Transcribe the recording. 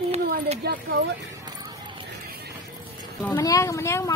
ಒಂದು. ಮನ್ಯಾಗ.